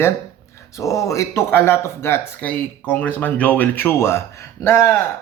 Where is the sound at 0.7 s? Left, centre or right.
Left.